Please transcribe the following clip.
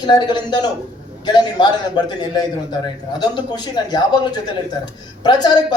ಕಿಲಾಡಿಗಳಿಂದನೂ ಗೆಳೆಯ ನೀನು ಮಾಡಿ, ನಾನು ಬರ್ತೀನಿ ಎಲ್ಲೇ ಇದ್ರು ಅಂತ ಅವ್ರು ಹೇಳ್ತಾರೆ. ಅದೊಂದು ಖುಷಿ ನನ್ಗೆ ಯಾವಾಗಲೂ ಜೊತೆಲಿ ಇರ್ತಾರೆ ಪ್ರಚಾರಕ್ಕೆ.